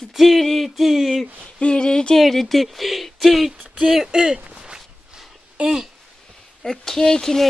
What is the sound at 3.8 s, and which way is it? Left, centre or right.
Speech, centre.